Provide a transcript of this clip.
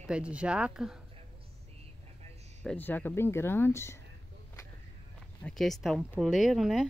Pé de jaca. Pé de jaca bem grande. Aqui está um puleiro, né?